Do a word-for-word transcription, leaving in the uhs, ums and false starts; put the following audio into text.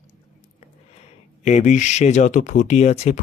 এ বিশ্বে যত ফুটিয়াছে।